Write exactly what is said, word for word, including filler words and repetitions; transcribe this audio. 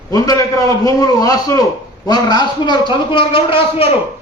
వందల ఎకరాల భూములు, ఆస్తులు వాళ్ళు రాసుకున్నారు, చదువుకున్నారు కాబట్టి రాసుకున్నారు.